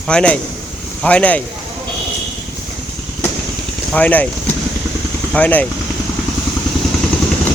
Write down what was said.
হয় নাই, হয় নাই, হয় নাই, হয় নাই।